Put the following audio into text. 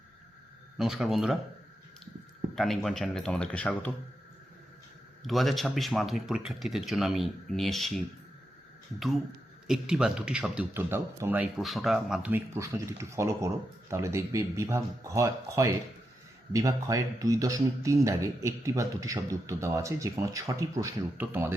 নমস্কার বন্ধুরা, turning point চ্যানেলে তোমাদেরকে স্বাগত। 2026 মাধ্যমিক পরীক্ষার্থীদের জন্য আমি নিয়ে এসেছি একটি বা দুটি শব্দে উত্তর দাও। তোমরা এই প্রশ্নটা, মাধ্যমিক প্রশ্ন যদি একটু ফলো করো, তাহলে দেখবে বিভাগ ক্ষয়ের 2.3 দাগে একটি বা দুটি শব্দে উত্তর দেওয়া আছে। যে কোনো ছটি প্রশ্নের উত্তর তোমাদের।